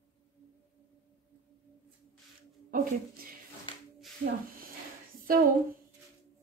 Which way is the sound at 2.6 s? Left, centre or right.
Right.